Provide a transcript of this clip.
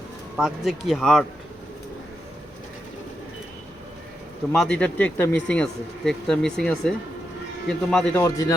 পাক যে কি হার্ট। তো মাদিটার টেকটা মিসিং আছে, টেকটা মিসিং আছে, কিন্তু মাদিটা অরিজিনাল।